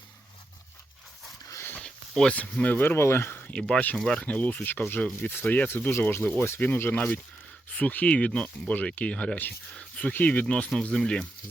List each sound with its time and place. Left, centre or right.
1.8 s speech: centre; by 3.5 s left
3.5 s speech: centre